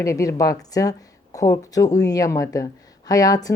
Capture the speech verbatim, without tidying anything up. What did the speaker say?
Bir baktı, korktu, uyuyamadı. Hayatın.